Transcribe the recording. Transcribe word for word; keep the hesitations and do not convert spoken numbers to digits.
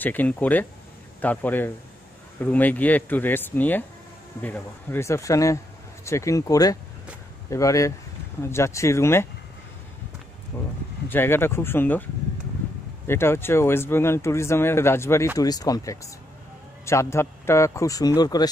Check in করে তারপরে রুমে গিয়ে একটু রেস্ট নিয়ে বেরোবো। রিসেপশানে চেক ইন করে এবারে যাচ্ছি রুমে। তো জায়গাটা খুব সুন্দর। এটা হচ্ছে ওয়েস্ট বেঙ্গল ট্যুরিজমের রাজবাড়ি ট্যুরিস্ট কমপ্লেক্স। চারধারটা খুব সুন্দর করে।